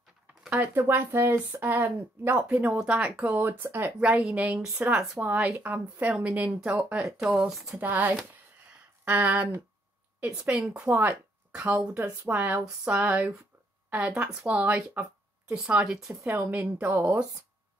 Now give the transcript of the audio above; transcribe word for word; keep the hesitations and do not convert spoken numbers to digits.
Uh, the weather's um, not been all that good, uh, raining, so that's why I'm filming indoors today. Um, it's been quite cold as well, so uh, that's why I've decided to film indoors.